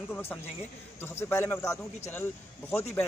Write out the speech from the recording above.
को हम लोग समझेंगे। तो सबसे पहले मैं बता दूं कि चैनल बहुत ही